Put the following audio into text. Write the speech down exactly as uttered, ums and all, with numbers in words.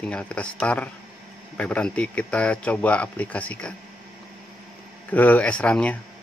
Tinggal kita start sampai berhenti, kita coba aplikasikan ke S RAM-nya.